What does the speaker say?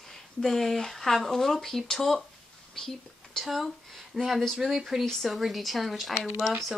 They have a little peep toe, and they have this really pretty silver detailing, which I love so